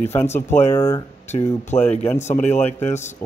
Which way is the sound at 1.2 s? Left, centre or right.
Left.